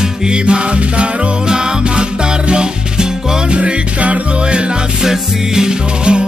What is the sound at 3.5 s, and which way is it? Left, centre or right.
Music, right.